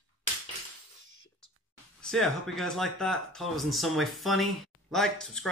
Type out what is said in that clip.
Shit. So yeah, I hope you guys liked that. Thought it was in some way funny. Like, subscribe.